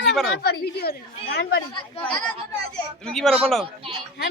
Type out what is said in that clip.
কি পারো? তুমি কি পারো বলো?